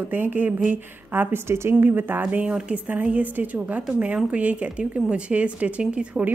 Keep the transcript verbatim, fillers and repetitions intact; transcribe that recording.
होते हैं कि भाई आप स्टिचिंग भी बता दें और किस तरह ये स्टिच होगा, तो मैं उनको यही कहती हूँ कि मुझे स्टिचिंग की थोड़ी।